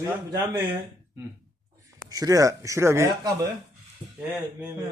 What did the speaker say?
Değil mi? Şuraya bir Ayakkabı. Mi.